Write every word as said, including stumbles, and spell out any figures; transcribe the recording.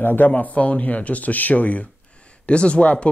And I've got my phone here just to show you. This is where I put